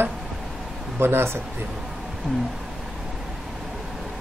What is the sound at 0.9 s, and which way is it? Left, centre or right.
Speech, right.